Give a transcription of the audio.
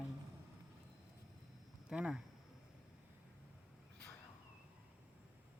তাই না?